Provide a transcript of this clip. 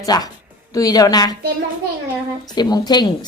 จ้ะตุยเดียวนะ เต็มมองเท่งแล้วครับ 10 โมงเท่ง